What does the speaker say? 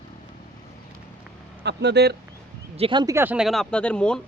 আপনাদের যেখান থেকে আসেন না কেন, আপনাদের মন।